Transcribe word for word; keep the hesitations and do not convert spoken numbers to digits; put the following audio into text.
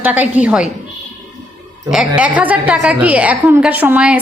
টাকায় কি হয়? এক হাজার টাকা কি এখনকার সময়?